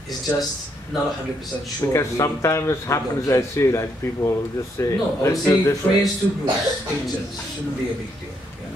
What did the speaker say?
It's just not 100% sure. Because sometimes it happens, I see, like people just say, No, I would say "Let's do this way." pray as two groups, take turns. Shouldn't be a big deal. Yeah.